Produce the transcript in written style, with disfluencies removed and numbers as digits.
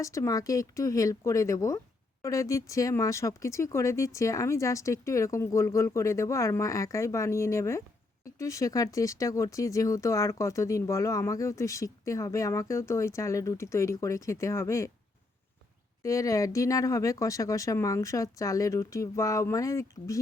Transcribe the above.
Just মাকে একটু help করে দেব, করে দিচ্ছে মা, সব কিছুই করে দিচ্ছে। আমি জাস্ট একটু এরকম গোল গোল করে দেবো আর মা একাই বানিয়ে নেবে। একটু শেখার চেষ্টা করছি, যেহেতু আর কতদিন বলো, আমাকেও তো শিখতে হবে, আমাকেও তো ওই চালের রুটি তৈরি করে খেতে হবে। এর ডিনার হবে কষা কষা মাংস আর চালের রুটি, বা মানে।